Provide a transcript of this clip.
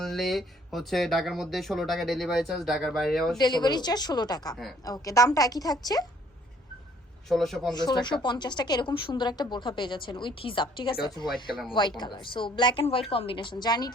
Only হচ্ছে ঢাকার মধ্যে 16 টাকা ডেলিভারি চার্জ, ঢাকার বাইরেও ডেলিভারি চার্জ 16 টাকা। হ্যাঁ। ওকে, দামটা একই থাকছে। 1650 টাকা। 1650 টাকা। এরকম সুন্দর একটা বোরখা পেয়ে যাচ্ছেন উইথ হিজাব, ঠিক আছে? এটা হচ্ছে white colour. White colour, so black and white combination. জানি।